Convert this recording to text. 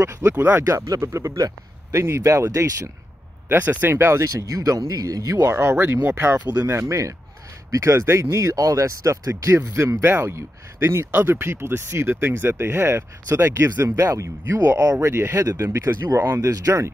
Look what I got, blah, blah, blah, blah, blah. They need validation. That's the same validation you don't need. And you are already more powerful than that man, because they need all that stuff to give them value. They need other people to see the things that they have, so that gives them value. You are already ahead of them because you were on this journey.